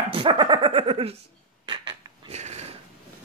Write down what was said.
Peppers.